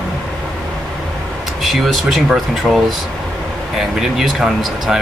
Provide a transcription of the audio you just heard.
She was switching birth controls, and we didn't use condoms at the time.